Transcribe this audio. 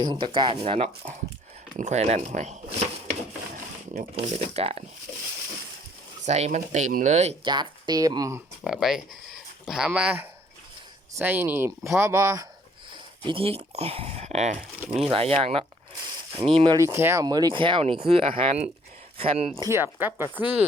เทิงตะกร้านี่นะเนาะ มันค่อยนั่นไป ยกลงในตะกร้านี่ ใส่มันเต็มเลย จัดเต็มมาไป ถามว่า ใส่นี่พอบ่ วิธี มีหลายอย่างเนาะ มีเมอริแคล เมอริแคลนี่คืออาหาร คันเทียบกับก็คือ